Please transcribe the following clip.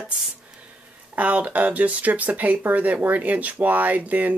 Out of just strips of paper that were an inch wide, then